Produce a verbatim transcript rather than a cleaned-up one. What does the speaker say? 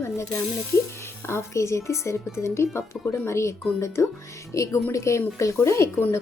వంద గ్రాములకి half KG అయితే సరిపోతుందండి. పప్పు కూడా మరీ ఎక్కువ ఉండొద్దు, ఈ గుమ్మడికాయ ముక్కలు కూడా ఎక్కువ ఉండకూడదు.